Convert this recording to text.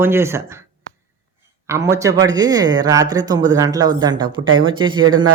Phone చేశా. అమ్మ వచ్చేపాటికి రాత్రి 9 గంటలు అవుద్దంట. ఇప్పుడు టైం వచ్చేసి 7:30.